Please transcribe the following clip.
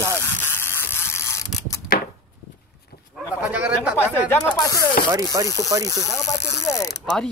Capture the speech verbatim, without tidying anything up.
Jangan Jangan paksa, jangan paksa. Pari, pari tu, pari tu. Jangan paksa, relax. Pari.